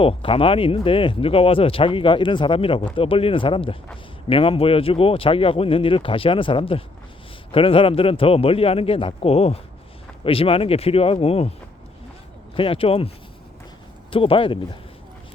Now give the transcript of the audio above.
가만히 있는데 누가 와서 자기가 이런 사람이라고 떠벌리는 사람들, 명함 보여주고 자기가 하고 있는 일을 가시하는 사람들, 그런 사람들은 더 멀리하는 게 낫고 의심하는 게 필요하고 그냥 좀 두고 봐야 됩니다.